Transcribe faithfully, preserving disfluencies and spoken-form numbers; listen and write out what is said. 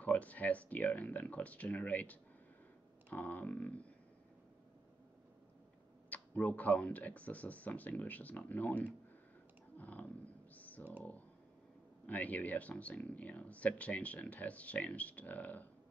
Calls hasdir and then calls generate. Um, row count accesses something which is not known. Um, so uh, here we have something, you know, set changed and has changed. Uh,